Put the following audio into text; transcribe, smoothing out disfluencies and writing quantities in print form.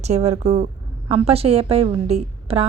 వచ్చే వరకు అంపశయ్యపై ఉండి.